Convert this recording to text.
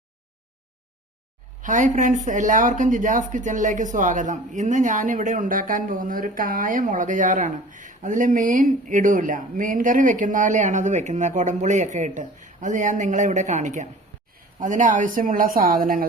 Hi friends, എല്ലാവർക്കും ജിജാസ് കിച്ചണിലേക്ക് സ്വാഗതം. ഇന്ന് ഞാനിവിടെ ഉണ്ടാക്കാൻ പോകുന്ന ഒരു കായ മുളക് ചാറാണ്. അതിൽ മീൻ ഇടൂല, മീൻ കറി വെക്കുന്ന പോലെയാണ് അത് വെക്കുന്നത്, കൊടംപുളിയൊക്കെ ഇട്ട്. അത് ഞാൻ നിങ്ങളെ ഇവിടെ കാണിക്കാം. അതിനാവശ്യമുള്ള സാധനങ്ങൾ.